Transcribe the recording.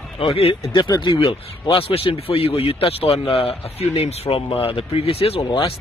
Okay, it definitely will. Last question before you go. You touched on a few names from the previous years or last